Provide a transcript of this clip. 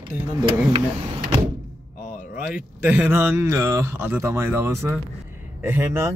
එහෙනම් දොර වැහුන්නේ නෑ. Alright, එහෙනම් අද තමයි දවස. එහෙනම්.